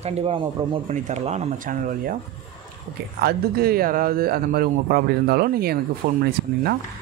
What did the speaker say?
கண்டிப்பாக நம்ம ப்ரொமோட் பண்ணி தரலாம் நம்ம சேனல் வழியாக. ஓகே, அதுக்கு யாராவது அந்த மாதிரி உங்கள் ப்ராப்பர்ட்டி இருந்தாலும் நீங்கள் எனக்கு ஃபோன் பண்ணி சொன்னீங்கன்னா.